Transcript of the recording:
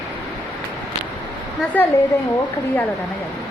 24သိန်းကို clear လို့ဒါနဲ့ရိုက်။